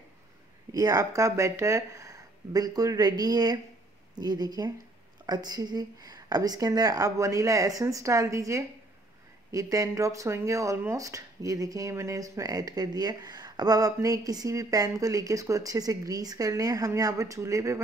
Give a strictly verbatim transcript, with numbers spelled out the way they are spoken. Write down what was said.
ये आपका बैटर बिल्कुल रेडी है। ये देखें अच्छी सी। अब इसके अंदर आप वनीला एसेंस डाल दीजिए। ये टेन ड्रॉप्स होंगे ऑलमोस्ट। ये देखें, ये मैंने इसमें ऐड कर दिया। अब आप अपने किसी भी पैन को लेके इसको अच्छे से ग्रीस कर लें। हम यहाँ पर चूल्हे पे।